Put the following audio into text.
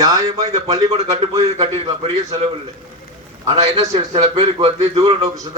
நியாயமா இந்த பள்ளிக்கூடம் கட்டும்போது இதை கட்டியிருக்கலாம், பெரிய செலவு இல்லை. ஆனா என்ன சில பேருக்கு வந்து தூர நோக்கு.